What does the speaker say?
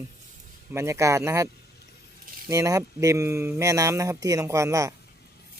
บรรยากาศนะครับ นี่นะครับริมแม่น้ำนะครับที่น้องควานว่า